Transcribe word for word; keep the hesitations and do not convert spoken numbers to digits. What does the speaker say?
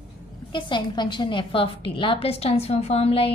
Okay, sine function f of t. Laplace transform formula.